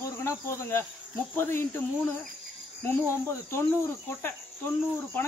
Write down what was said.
பொறுக்குனா போதுங்க. 30 × 3 3 9 90 கொட்டை, 90 பனை.